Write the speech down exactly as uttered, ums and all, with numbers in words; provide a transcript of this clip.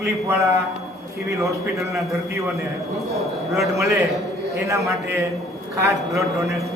તકલીફવાળા civil હોસ્પિટલના દર્દીઓને blood મળે એના માટે ખાસ બ્લડ ડોનેશન.